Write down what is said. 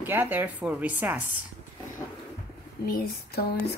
Gather for recess. Miss Stone's.